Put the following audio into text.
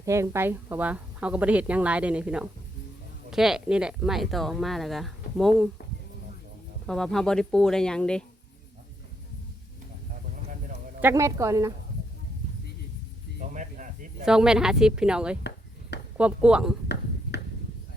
แพงไปเพราะว่าเฮาก็บ่ได้เฮ็ดหยังหลายเด้นี่พี่น้อง แค่นี่แหละไม้ต่อออกมาแล้วก็มุง เพราะว่าเฮาบ่ได้ปูได้หยังเด้ จักเม็ดก่อนนี่นะ 2 เมตร 50 2 เมตร 50พี่น้องเอ้ย ความกว้าง